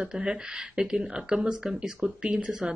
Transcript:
जाता है, लेकिन कम अज़ कम इसको 3 से 7।